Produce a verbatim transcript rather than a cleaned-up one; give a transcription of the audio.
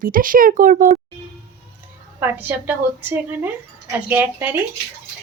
Share করব। পাটিসাপটা হচ্ছে এখানে আজকে এক তারিখ।